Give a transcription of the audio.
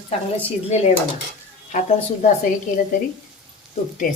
चांगलं शिजलेलं आहे बघा. हाताने सुद्धा असं हे केलं तरी तुटते.